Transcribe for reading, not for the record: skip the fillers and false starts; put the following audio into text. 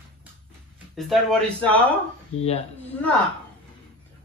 Is that what he saw? Yes. No.